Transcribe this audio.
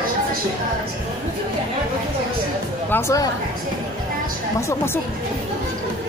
Langsung ya. Masuk, masuk.